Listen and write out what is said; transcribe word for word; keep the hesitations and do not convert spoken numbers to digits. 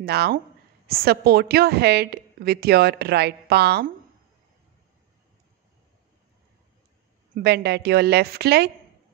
Now, support your head with your right palm. Bend at your left leg.